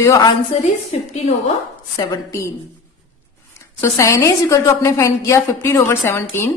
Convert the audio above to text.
Your answer is 15/17. So sin A is equal to आपने find किया 15/17।